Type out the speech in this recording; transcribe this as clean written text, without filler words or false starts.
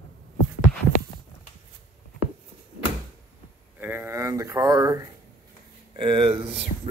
And the car is